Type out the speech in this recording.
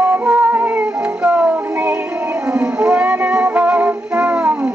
Always scold me whenever.